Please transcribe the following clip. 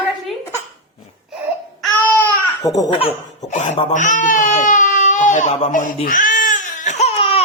हो हो हो हो, काय बाबा मंदी, काय काय बाबा मंदी.